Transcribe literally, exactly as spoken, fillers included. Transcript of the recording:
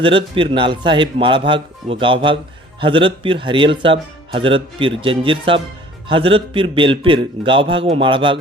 हजरत पीर नालसाहेब माळभाग व गावभाग, हजरत पीर हरियल साब, हजरत पीर जंजीर साब, हजरत पीर बेलपीर गावभाग व माळभाग.